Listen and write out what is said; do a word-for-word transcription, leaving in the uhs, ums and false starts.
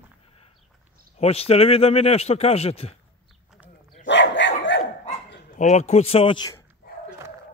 Hoćete li vi da mi nešto kažete? Ova kuca hoće.